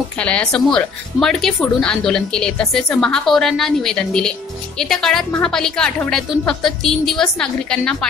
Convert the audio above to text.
मुख्यालयासमोर मडके फोडून आंदोलन केले. तसेच महापौरांना निवेदन दिले. येत्या काळात महापालिका आठवड्यातून फक्त 3 दिवस नागरिकांना